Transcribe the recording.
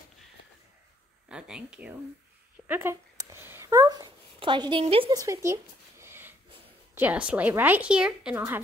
No, thank you. Okay. Well, pleasure doing business with you. Just lay right here, and I'll have